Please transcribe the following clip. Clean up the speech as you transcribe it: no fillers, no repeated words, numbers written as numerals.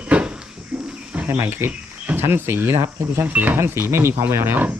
ให้ใหม่คลิปชั้นสีนะครับให้ดูชั้นสีชั้นสีไม่มีความแววแล้ว